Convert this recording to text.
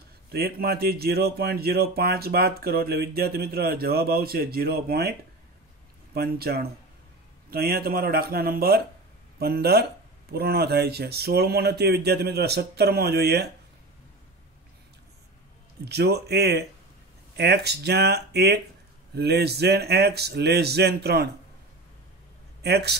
તો એકમાંથી 0.05 બાદ કરો એટલે વિદ્યાર્થી મિત્રો, જવાબ આવશે 0.95. તો અહીંયા તમારો દાખલા નંબર 15 પૂર્ણ થાય છે. 16મો નથી વિદ્યાર્થી મિત્રો, 17મો જોઈએ. જો એ એક્સ જ્યાં 1 less than x less than 3, x.